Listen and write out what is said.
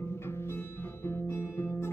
(no speech)